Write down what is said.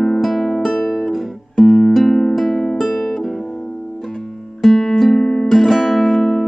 (no speech)